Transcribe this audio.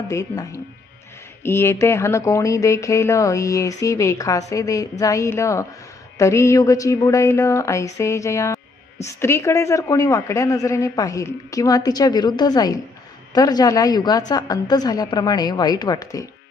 देत नाही. इयेते हन कोणी देखेल, इयेसी वेखासे दे जाईल, तरी युगची बुडैल ऐसे जया. स्त्रीकडे जर कोणी वाकड्या नजरेने पाहिल किंवा तिच्या विरुद्ध जाईल तर ज्याला युगाचा अंत झाल्याप्रमाणे वाईट वाटते.